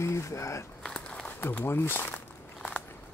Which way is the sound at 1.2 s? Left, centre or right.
Left.